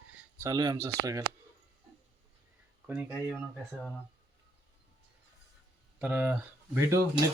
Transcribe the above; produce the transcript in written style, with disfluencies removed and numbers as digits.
चालू आहे आमचा स्ट्रगल. कोणी काही म्हणा, कसं म्हणा. तर भेटू नेक्स्ट.